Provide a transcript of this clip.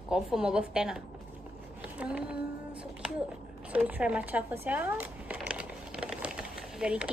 Confirm above 10 lah. Ah, so cute. So we try matcha first ya. Very thick.